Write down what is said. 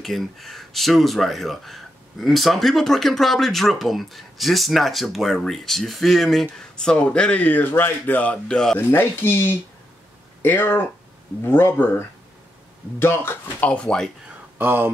Shoes right here. Some people can probably drip them, just not your boy Rich. You feel me? So that is right there, the Nike Air Rubber Dunk Off-White.